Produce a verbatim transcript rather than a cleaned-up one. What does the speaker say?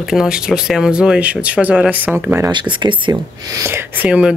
Que nós trouxemos hoje, vou te fazer a oração que Mairasca esqueceu. Senhor meu